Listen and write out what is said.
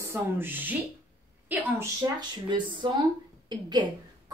Son J et on cherche le son G.